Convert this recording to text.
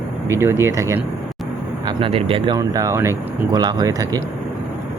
Video দিয়ে থাকেন, আপনাদের ব্যাকগ্রাউন্ডটা অনেক গোলা হয়ে থাকে।